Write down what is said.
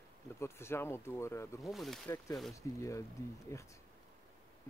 En dat wordt verzameld door honderden trektellers die echt.